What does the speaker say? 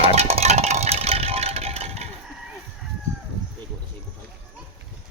Ligo na si Busay.